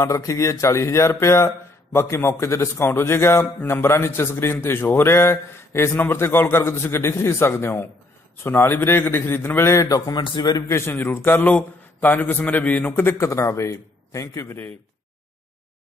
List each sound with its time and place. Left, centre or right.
0.0 s a man's voice: left
9.6 s a man's voice: left
10.7 s a man's voice: left